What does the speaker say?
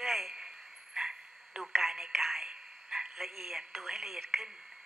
อยๆนะดูกายในกายนะละเอียดดูให้ละเอียดขึ้น